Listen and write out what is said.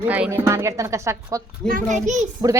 ನೀನ್ ಮಾನ್ಗೆಡ್ತನ ಕಷ್ಟ. ಬಿಡ್ಬೇಕು.